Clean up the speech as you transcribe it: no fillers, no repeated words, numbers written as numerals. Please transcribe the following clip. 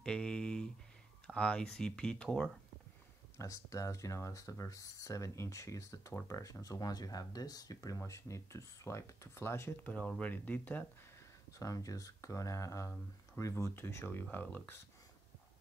AICP Tor, as you know, as the version 7-inch is the Tor version. So once you have this, you pretty much need to swipe to flash it, but I already did that. So I'm just gonna reboot to show you how it looks.